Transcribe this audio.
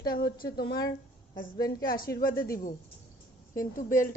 এটা হচ্ছে তোমার হাজবেন্ডকে আশীর্বাদে দিব, কিন্তু বেলটা।